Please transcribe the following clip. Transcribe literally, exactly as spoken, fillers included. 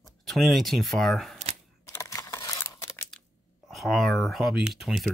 twenty nineteen Fire Har Hobby twenty thirteen.